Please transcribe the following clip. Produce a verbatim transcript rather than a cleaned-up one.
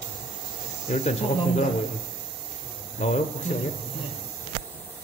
이럴 땐 작업 중단하고 나와요? 확실하게? 네.